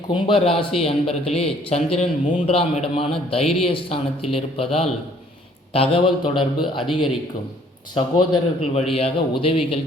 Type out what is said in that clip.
கும்ப ராசி அன்பர்களே, சந்திரன் மூன்றாம் இடமான தைரியஸ்தானத்தில் இருப்பதால் தகவல் தொடர்பு அதிகரிக்கும். சகோதரர்கள் வழியாக உதவிகள்.